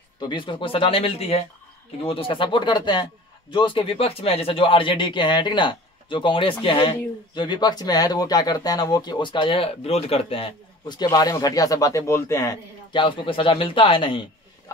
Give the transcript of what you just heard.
तो भी उसको कोई सजा नहीं मिलती है, क्योंकि वो तो उसका सपोर्ट करते हैं। जो उसके विपक्ष में है, जैसे जो आरजेडी के हैं, ठीक ना, जो कांग्रेस के हैं, जो विपक्ष में है, तो वो क्या करते हैं ना, वो कि उसका यह विरोध करते हैं, उसके बारे में घटिया सब बातें बोलते हैं, क्या उसको कोई सजा मिलता है? नहीं।